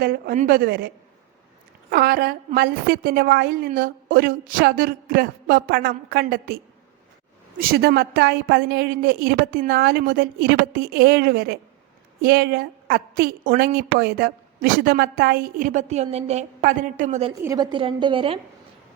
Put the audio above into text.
9 വരെ. 6. മത്സ്യത്തിന്റെ വായിൽ നിന്ന് ഒരു ചതുർഗ്രഹ പണം കണ്ടെത്തി. വിശുദ്ധ മത്തായി 17-ന്റെ 24 മുതൽ 27 വരെ. 7. അത്തി ഉണങ്ങിപ്പോയത്. വിശുദ്ധ മത്തായി 21-ന്റെ 18 മുതൽ 22 വരെ.